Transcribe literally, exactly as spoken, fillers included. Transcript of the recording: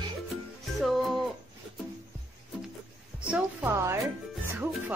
So, so far, so far.